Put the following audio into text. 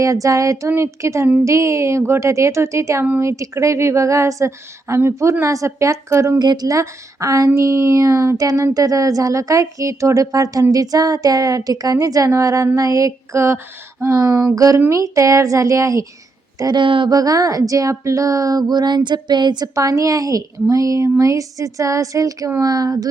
या जाळ्यातून इतकी थंडी गोठ्यात येत होती, त्यामुळे तिकडे बी बघा असं आम्ही पूर्ण असं पॅक करून घेतला. आणि त्यानंतर झालं काय की थोडेफार थंडीचा त्या ठिकाणी जनावरांना एक गरमी तयार झाली आहे. तर बघा, जे आपलं गुरांचं प्यायचं पाणी आहे, म्हैसीचं असेल किंवा.